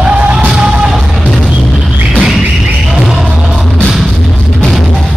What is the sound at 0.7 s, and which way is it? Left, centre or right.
Music, centre.